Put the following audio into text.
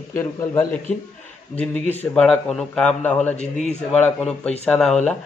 के रुकल बा, लेकिन जिंदगी से बड़ा कोनो काम ना होला, जिंदगी से बड़ा कोनो पैसा ना होला।